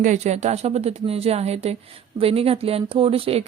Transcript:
घ्यायची आहे. तर अशा पद्धतीने जे आहे ते वेणी घातली आणि थोडीशी एक.